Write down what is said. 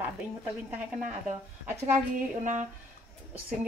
ᱨᱮᱫᱚ ᱤᱧ ᱢᱚᱛᱚ ᱜᱤᱧ ᱛᱟᱦᱮᱸ ᱠᱟᱱᱟ᱾ ᱟᱫᱚ ᱟᱪᱠᱟ ᱜᱮ ᱚᱱᱟ ᱥᱮᱸᱜᱮᱞ᱾